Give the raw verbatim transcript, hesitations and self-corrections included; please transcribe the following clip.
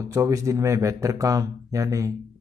चौबीस दिन में बेहतर काम यानी।